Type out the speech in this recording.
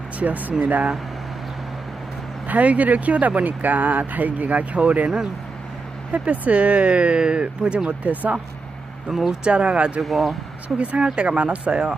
지었습니다. 다육이를 키우다 보니까 다육이가 겨울에는 햇볕을 보지 못해서 너무 웃자라 가지고 속이 상할 때가 많았어요.